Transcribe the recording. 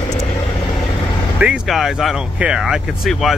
These guys, I don't care. I could see why